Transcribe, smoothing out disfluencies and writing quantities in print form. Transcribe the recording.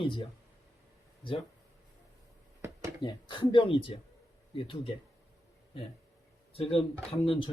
이지요. 그죠? 예, 큰 병이지요. 이게 두 개. 예. 지금 밟는.